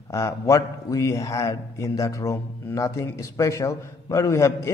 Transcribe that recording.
What we had in that room, nothing special, but we have.